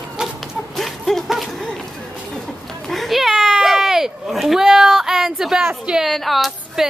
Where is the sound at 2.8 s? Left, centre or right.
Centre.